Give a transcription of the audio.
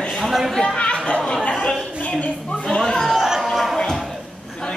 あんまよく。